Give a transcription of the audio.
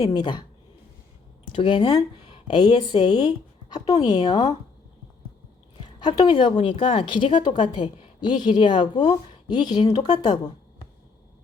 됩니다. 두 개는 ASA 합동이에요. 합동이 되다 보니까 길이가 똑같아. 이 길이하고 이 길이는 똑같다고.